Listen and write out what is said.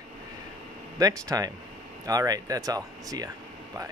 Next time. All right, that's all. See ya. Bye.